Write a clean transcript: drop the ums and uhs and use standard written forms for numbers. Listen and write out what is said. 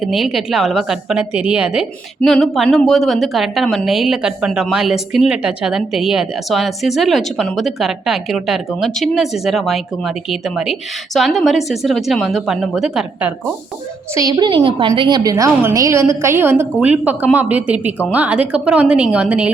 Nail கட்டில் அவ்வளோவா cut பண்ண தெரியாது. இன்னொன்று பண்ணும்போது வந்து கரெக்டாக நம்ம நெயிலில் கட் பண்ணுறோமா இல்லை ஸ்கின்னில் டச் ஆகுதான்னு தெரியாது. ஸோ அந்த சிசரில் வச்சு பண்ணும்போது கரெக்டாக அக்யூரேட்டாக இருக்குங்க. சின்ன சிசராக வாங்கிக்கோங்க அதுக்கேற்ற மாதிரி. ஸோ அந்த மாதிரி சிசர் வச்சு நம்ம வந்து பண்ணும்போது கரெக்டாக இருக்கும். ஸோ எப்படி நீங்கள் பண்ணுறீங்க அப்படின்னா, உங்கள் நெயில் வந்து கையை வந்து உள் பக்கமாக அப்படியே திருப்பிக்கோங்க. அதுக்கப்புறம் வந்து நீங்கள் வந்து நெயில்